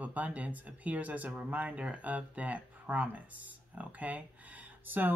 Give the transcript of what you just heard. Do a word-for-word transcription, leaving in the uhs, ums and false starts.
Abundance appears as a reminder of that promise. Okay, so.